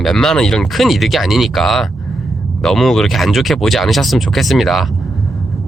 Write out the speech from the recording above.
몇만 원 이런 큰 이득이 아니니까 너무 그렇게 안 좋게 보지 않으셨으면 좋겠습니다.